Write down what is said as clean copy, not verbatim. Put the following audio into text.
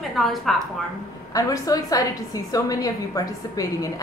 Knowledge Platform. And we're so excited to see so many of you participating in